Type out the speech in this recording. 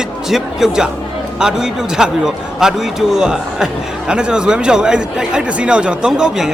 ဂျစ်ပြုတ်ကြအာတူကြီးပြုတ်ကြပြီးတော့အာတူကြီးကျိုးသွားဒါနဲ့ကျွန်တော်ဇွဲမလျှော့ဘူး။အဲ့တစီးနောက်ကျွန်တော်၃ကောက်ပြန်။